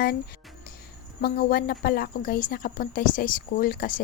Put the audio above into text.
Mga 1 na pala ako guys nakapunta sa school kasi.